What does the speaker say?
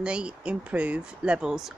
Improve levels.